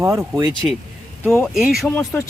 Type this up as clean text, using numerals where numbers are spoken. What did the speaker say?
হয়েছে। তো এই সমস্ত।